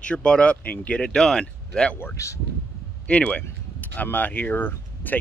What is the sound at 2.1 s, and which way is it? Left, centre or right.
Speech, left.